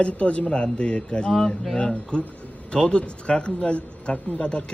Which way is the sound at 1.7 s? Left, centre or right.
Left.